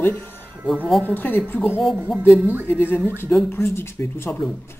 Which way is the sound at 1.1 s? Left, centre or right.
Left.